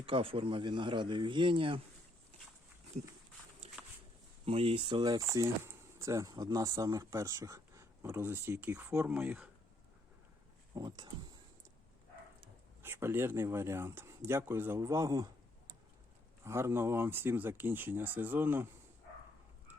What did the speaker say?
Така форма винограду Євгенія в моїй селекції. Це одна з самих перших морозостійких форм моїх. От. Шпалерний варіант. Дякую за увагу. Гарного вам всім закінчення сезону.